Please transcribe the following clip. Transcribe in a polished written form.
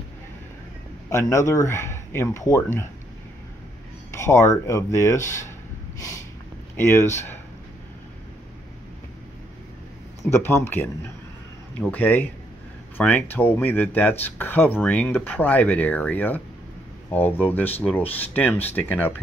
Another important part of this is the pumpkin. Okay, Frank told me that that's covering the private area, although this little stem sticking up